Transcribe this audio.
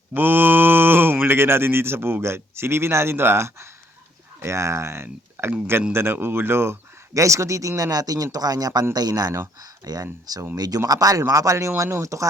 Boom! Lagay natin dito sa pugad. Silipin natin to ah. Ayan. Ang ganda ng ulo. Guys, kung titingnan natin yung tuka niya, pantay na, no? Ayan. So, medyo makapal. Makapal yung ano, tuka.